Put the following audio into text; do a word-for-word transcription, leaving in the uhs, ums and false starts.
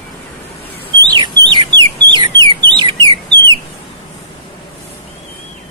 (no speech)